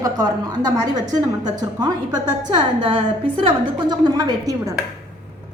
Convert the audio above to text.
பக்கம் வரணும். அந்த மாதிரி வச்சு நம்ம தச்சிருக்கோம். இப்போ தச்ச அந்த பிசுரை வந்து கொஞ்சம் கொஞ்சமாக வெட்டி விடணும்.